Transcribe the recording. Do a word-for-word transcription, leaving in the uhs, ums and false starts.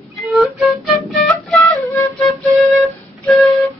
(no speech)